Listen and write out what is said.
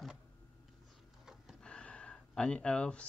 Ani Elves.